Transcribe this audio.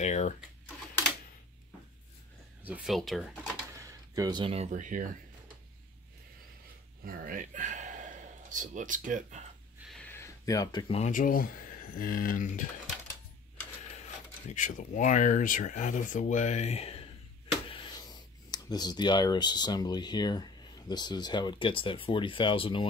Air as a filter goes in over here. All right, so let's get the optic module and make sure the wires are out of the way. This is the iris assembly here. This is how it gets that 40,000 to 1.